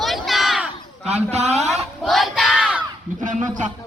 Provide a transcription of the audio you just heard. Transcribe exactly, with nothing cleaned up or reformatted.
चालता. मित्रांनो.